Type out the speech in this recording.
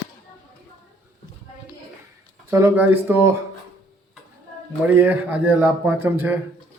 ચલો ગાઈસ, તો મળીએ. આજે લાભ પાંચમ છે.